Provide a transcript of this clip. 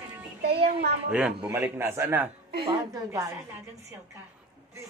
Ito yung mama. Ayan, bumalik na. Saan na? Guys.